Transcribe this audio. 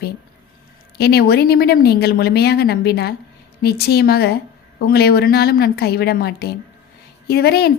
என்னை ஒரு நிமிடம் நீங்கள் முழுமையாக நம்பினால் நிச்சயமாக உங்களை ஒரு நாளும் நான் கைவிட மாட்டேன். இதுவரை என்